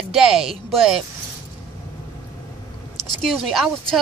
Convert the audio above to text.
Day, but excuse me, I was telling.